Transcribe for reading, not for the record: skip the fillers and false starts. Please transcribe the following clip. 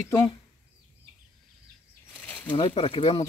Bueno, ahí para que veamos.